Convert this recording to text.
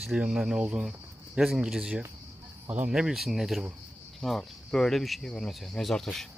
Yanına ne olduğunu. Yaz İngilizce. Adam ne bilsin nedir bu. Şuna bak. Böyle bir şey var mesela. Mezar taşı.